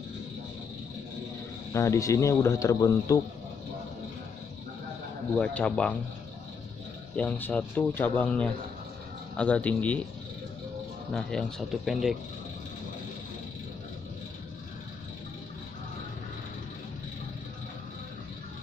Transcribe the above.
Nah, di sini udah terbentuk dua cabang. Yang satu cabangnya agak tinggi, nah yang satu pendek.